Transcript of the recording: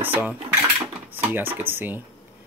This off so you guys could see.